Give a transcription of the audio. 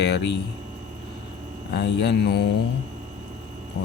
Ayan, no.